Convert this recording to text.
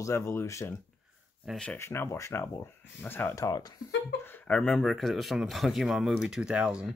Evolution. And it said, Snubbull, Snubbull. That's how it talked. I remember because it was from the Pokemon movie 2000.